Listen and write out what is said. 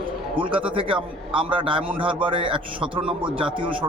কলকাতা থেকে আমরা ডায়মন্ড হারবারে 117 নম্বর জাতীয় সড়ক।